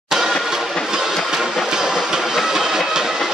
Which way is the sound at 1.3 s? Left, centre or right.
Centre.